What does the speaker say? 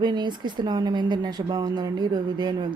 యేసుక్రీస్తు నామమున మీ అందరినీ శుభవందనాలండి. ఈరోజు దేవుని.